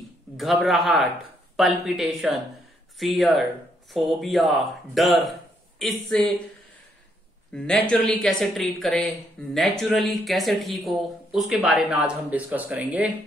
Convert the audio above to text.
घबराहट, palpitation, fear, phobia, डर, इससे नेचुरली कैसे ट्रीट करें, नेचुरली कैसे ठीक हो, उसके बारे में आज हम डिस्कस करेंगे।